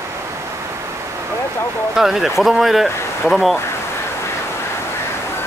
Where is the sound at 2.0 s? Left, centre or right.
Centre.